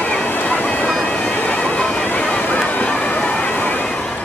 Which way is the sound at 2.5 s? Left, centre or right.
Left.